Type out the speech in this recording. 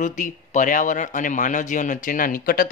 પ્રકૃતિ, પર્યાવરણ અને માનવ જીવન વચ્ચેના નિકટતમ.